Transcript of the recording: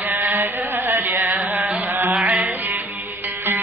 يا ليل يا عيني.